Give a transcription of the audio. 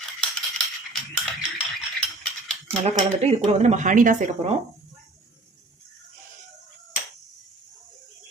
நல்லா கலந்துட்டு இது கூட வந்து நம்ம ஹனி தான் சேர்க்க போகிறோம்.